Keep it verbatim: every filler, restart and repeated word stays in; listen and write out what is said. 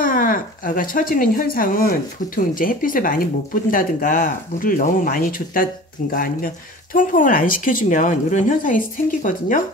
처지는 현상은 보통 이제 햇빛을 많이 못 본다든가 물을 너무 많이 줬다든가 아니면 통풍을 안 시켜주면 이런 현상이 생기거든요.